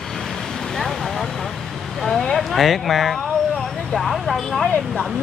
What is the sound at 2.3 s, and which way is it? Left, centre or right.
Speech, centre.